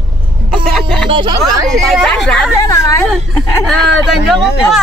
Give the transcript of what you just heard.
Ntais sab nrad, ntais sab nrad thiab no. Tais ntsuab quaj quaj.